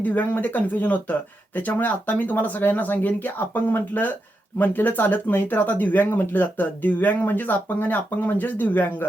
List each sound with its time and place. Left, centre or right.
0.0 s speech: left